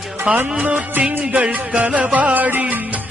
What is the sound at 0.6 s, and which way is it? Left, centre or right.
Music, right.